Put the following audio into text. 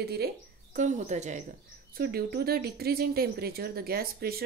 धीरे कम होता जाएगा। So due to the decrease in temperature, the gas pressure.